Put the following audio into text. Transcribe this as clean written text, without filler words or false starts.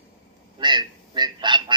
เลขสาม